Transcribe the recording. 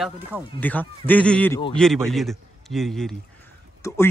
आपको दिखाऊं? दिखा दे दे, ये रही भाई, ये दे, ये रही, ये रही। तो।